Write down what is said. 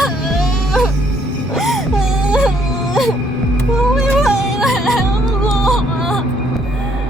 ไม่ไหวแล้ว